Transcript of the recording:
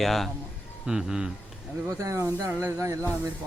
ஆமாம். ம் ம். அந்த விவசாயம் வந்து நல்லது தான், எல்லாம் மாதிரி.